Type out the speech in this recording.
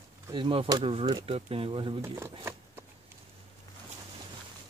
These motherfuckers ripped up anyway. We get.